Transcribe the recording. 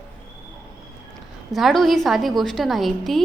झाडू ही साधी गोष्ट नाही. ती.